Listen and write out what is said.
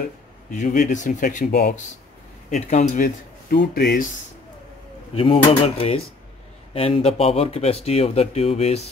UV disinfection box. It comes with two trays, removable trays, and the power capacity of the tube is